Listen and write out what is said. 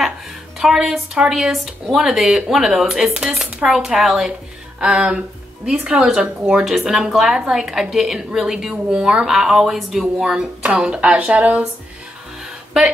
Tarteist, one of those. It's this Pro palette. These colors are gorgeous, and I'm glad like I didn't really do warm. I always do warm toned eyeshadows. But